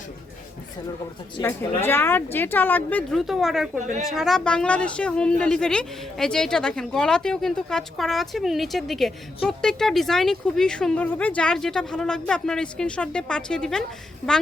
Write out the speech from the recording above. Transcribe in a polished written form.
সেলোয়ার কাপড় থাকছে। দেখেন, যার যেটা লাগবে দ্রুত অর্ডার করবেন, সারা বাংলাদেশে হোম ডেলিভারি। এই যে এটা দেখেন, গলাতেও কিন্তু কাজ করা আছে এবং নিচের দিকে প্রত্যেকটা ডিজাইনই খুবই সুন্দর হবে। যার যেটা ভালো লাগবে আপনারা স্ক্রিনশট দিয়ে পাঠিয়ে দিবেন।